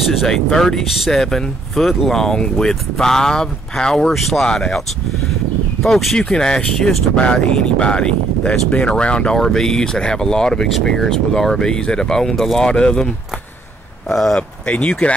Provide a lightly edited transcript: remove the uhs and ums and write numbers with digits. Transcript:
This is a 37 foot long with 5 power slideouts. Folks, you can ask just about anybody that's been around RVs, that have a lot of experience with RVs, that have owned a lot of them, and you can